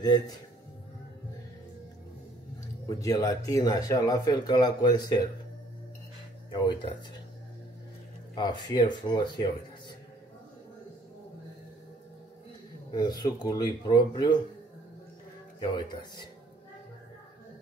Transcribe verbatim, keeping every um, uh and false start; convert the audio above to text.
Vedeți? Cu gelatină, așa, la fel ca la conserv. Ia uitați. A fiert frumos, ia uitați. În sucul lui propriu. Ia uitați.